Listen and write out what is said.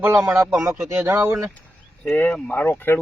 ભલામણ આપવા માંગશો તે જણાવો ને. એ મારો ખેડૂત.